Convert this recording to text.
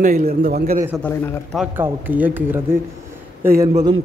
சென்னையிலிருந்து வங்கதேச தலைநகர் டாக்காவுக்கு இயக்குகிறது என்பதும்.